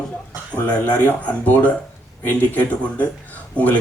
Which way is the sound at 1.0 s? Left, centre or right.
Left.